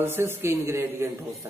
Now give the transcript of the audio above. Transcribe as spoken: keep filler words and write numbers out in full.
Pulses के ingredient हो सकते।